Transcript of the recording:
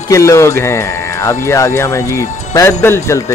के लोग हैं। अब ये आ गया मैं जी पैदल चलते।